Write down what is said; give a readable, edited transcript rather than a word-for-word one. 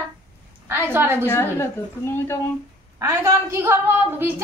আমি চরে বসে তো তুমি তখন আমি তখন কি করবো? বৃষ্টি।